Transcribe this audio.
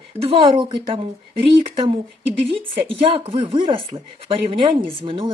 2 роки тому, рік тому, і дивіться, як ви виросли в порівнянні з минулим.